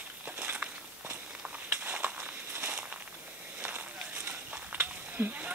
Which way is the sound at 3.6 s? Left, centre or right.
Right.